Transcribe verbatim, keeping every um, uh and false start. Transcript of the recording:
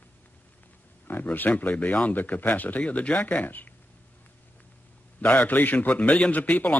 That was simply beyond the capacity of the jackass. Diocletian put millions of people on